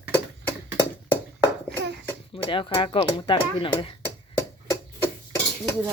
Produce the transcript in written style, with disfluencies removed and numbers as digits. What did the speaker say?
บ่ได้เอาขากล้องมาตั้งพี่น้องเลย นี่คือ